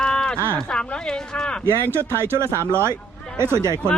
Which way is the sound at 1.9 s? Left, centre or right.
Right.